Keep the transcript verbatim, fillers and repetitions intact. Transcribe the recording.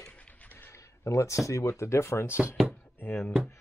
And let's see what the difference in